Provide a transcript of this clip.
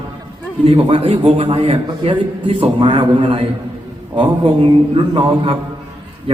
พี่นี้บอกว่าเอ้ยวงอะไรอ่ะเมื่อกี้ที่ส่งมาวงอะไร อ๋อวงรุ่นน้องครับ